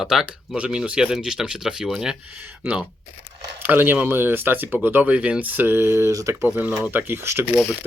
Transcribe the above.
Tak? Może -1 gdzieś tam się trafiło, nie? No. Ale nie mam stacji pogodowej, więc, że tak powiem, no takich szczegółowych.